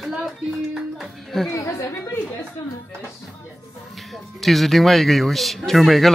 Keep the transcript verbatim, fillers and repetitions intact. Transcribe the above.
Love you. Okay, has everybody guessed on the fish? 这是另外一个游戏，就是每个。